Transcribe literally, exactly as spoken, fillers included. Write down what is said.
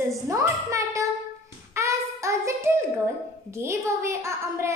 Does not matter. As a little girl gave away a umbrella.